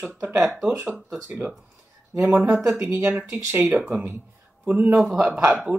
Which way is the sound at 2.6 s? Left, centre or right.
Right.